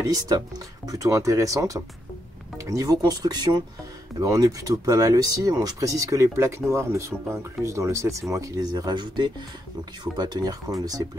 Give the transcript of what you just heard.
Plutôt intéressante. Niveau construction, eh ben, on est plutôt pas mal aussi. Bon, je précise que les plaques noires ne sont pas incluses dans le set, c'est moi qui les ai rajoutées, donc il faut pas tenir compte de ces plaques.